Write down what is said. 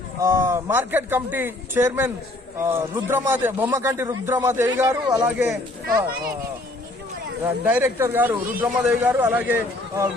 Market committee chairman Bommakanti Rudramadevi గారు, అలాగే director గారు రుద్రమాదేవి గారు, అలాగే